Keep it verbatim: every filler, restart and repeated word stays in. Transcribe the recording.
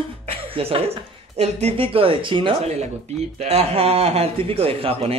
¿Ya sabes? El típico de chino. Que sale la gotita. Ajá, ajá, el típico de Sí, sí. japonés.